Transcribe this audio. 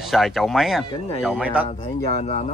Xài chậu máy anh. Kính này chậu máy tất. Hiện giờ là nó.